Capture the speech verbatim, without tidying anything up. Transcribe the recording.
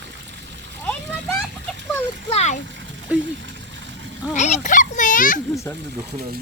Elmadan küçük balıklar. Ay. Anne kalkma ya. Sen de dokunabilirsin.